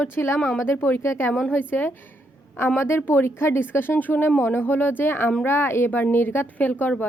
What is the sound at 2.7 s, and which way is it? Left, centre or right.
Speech, left.